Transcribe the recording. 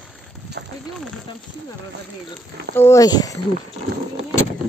Пойдем, уже там сильно разогрелись. Ой.